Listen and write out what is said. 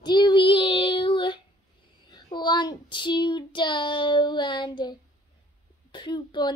Do you want to go and poop on